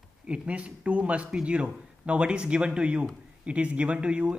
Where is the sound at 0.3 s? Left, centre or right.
Right.